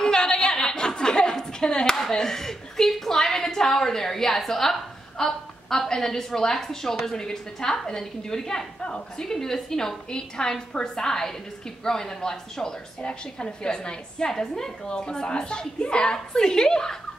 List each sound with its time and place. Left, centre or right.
0.0 s chuckle: centre
2.0 s a woman's voice: centre
9.3 s a woman's voice: centre